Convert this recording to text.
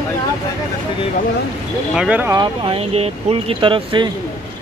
अगर आप आएंगे पुल की तरफ से।